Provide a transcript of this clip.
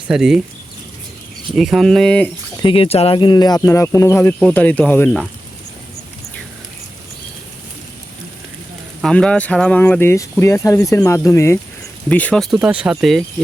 Nursery, এখানে থেকে চারা কিনলে আপনারা কোনোভাবে প্রতারিত হবেন না। আমরা সারা বাংলাদেশ কুরিয়ার সার্ভিসের মাধ্যমে বিশ্বস্ততার সাথে।